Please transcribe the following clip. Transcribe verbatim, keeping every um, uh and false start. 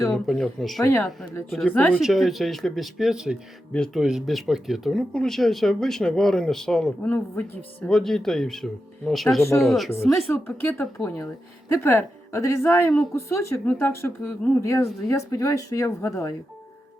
Непонятно що. Понятно для чого. Тоді Значить, получается, если без специй, без, то есть без пакетов, ну, получается обычное вареное сало. Воно в воді все. В воді та і все. На що Так що заморачиваться. Смысл пакета поняли. Тепер відрізаємо кусочок, ну так, щоб, ну, я, я сподіваюся, що я вгадаю.